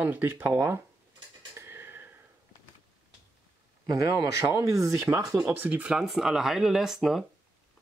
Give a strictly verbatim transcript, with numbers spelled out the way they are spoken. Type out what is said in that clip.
Ordentlich Power. Dann werden wir mal schauen, wie sie sich macht und ob sie die Pflanzen alle heile lässt, ne?